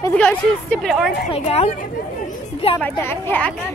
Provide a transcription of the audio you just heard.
Let's go to the stupid orange playground. Grab my backpack.